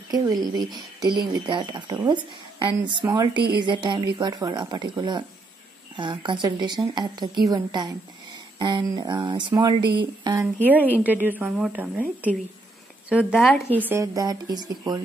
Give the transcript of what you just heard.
Okay, we'll be dealing with that afterwards. And small t is the time required for a particular concentration at a given time. And small d, and here he introduced one more term, right, TV. So that he said that is equal.